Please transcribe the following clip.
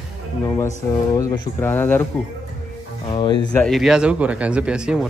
نو بس اوس به شکرانه درکو. او ایریا زه وګوره که زه پیسې هم.